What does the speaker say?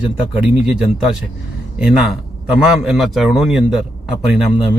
જનતા, કડીની જે જનતા છે, એના તમામ એમના ચરણોની અંદર આ પરિણામને અમે.